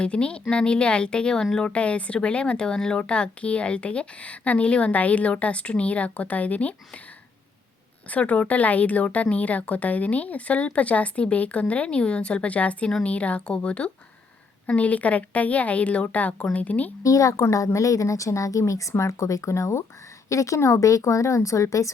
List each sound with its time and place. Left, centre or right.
0.0 s speech: centre
8.1 s speech: centre
17.0 s a woman's voice: left